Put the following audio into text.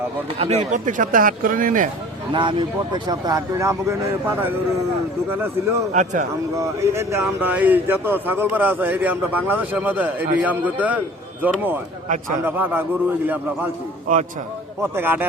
আপনি কি প্রত্যেক সপ্তাহে হাট করে নিয়ে? না, আমি প্রত্যেক সপ্তাহে হাট করি না। আমাকে পাটা গরুর দোকান ছিল। আচ্ছা। আমরা এই যত ছাগল পাড়া আছে, এটি আমরা বাংলাদেশের মধ্যে এটি আমগোতে জন্ম হয়। আচ্ছা। আমরা পাটা গরু এগুলি আমরা পালছি। ও আচ্ছা। প্রত্যেক হাটে।